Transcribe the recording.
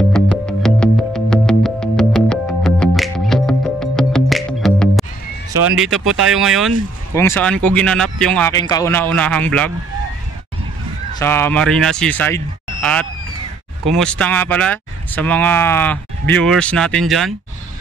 So andito po tayo ngayon kung saan ko ginanap yung aking kauna-unahang vlog sa Marina Seaside. At kumusta nga pala sa mga viewers natin dyan.